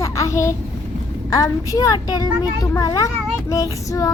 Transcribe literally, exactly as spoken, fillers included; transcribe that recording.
आहे. आमची हॉटेल मी तुम्हाला नेक्स्ट.